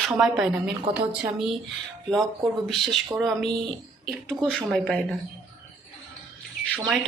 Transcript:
সময় পাই না। মেন কথা হচ্ছে আমি ব্লগ করবো, বিশ্বাস করো আমি একটুকুও সময় পাই না। সময়টা।